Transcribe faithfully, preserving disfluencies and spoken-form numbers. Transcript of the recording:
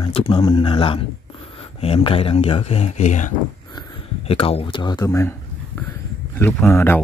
Chút nữa mình làm. Thì em trai đang dở cái, cái, cái cầu cho tôm ăn. Lúc đầu.